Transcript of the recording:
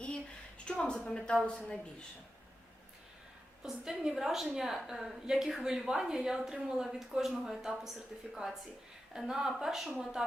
І що вам запам'яталося найбільше? Позитивні враження, як і хвилювання, я отримала від кожного етапу сертифікації. На першому етапі